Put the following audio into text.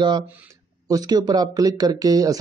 उसके ऊपर आप क्लिक करके।